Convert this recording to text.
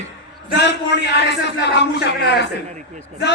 जर कोणी RSS ला थांबवू शकणार असेल, जर